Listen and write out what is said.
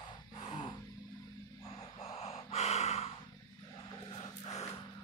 (no speech)